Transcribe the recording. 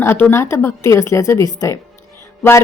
अतोनात भक्ती असल्याचं दिसतंय.